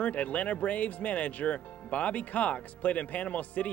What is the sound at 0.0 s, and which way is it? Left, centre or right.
Speech, left.